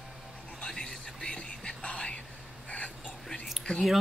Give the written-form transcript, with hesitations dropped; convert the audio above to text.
But it is a pity that I have already If you don't.